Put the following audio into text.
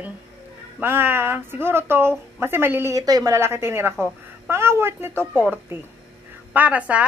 Mga, siguro to, kasi maliliit to, yung malalaki tinira ko. Mga worth nito 40. Para sa